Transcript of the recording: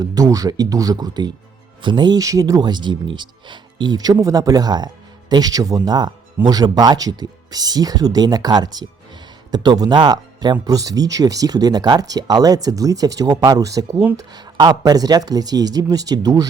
Дуже і дуже крутий. В неї ще є друга здібність. І в чому вона полягає? Те, що вона може бачити всіх людей на карті. Тобто вона прям просвічує всіх людей на карті, але це длиться всього пару секунд, а перезарядка для цієї здібності дуже.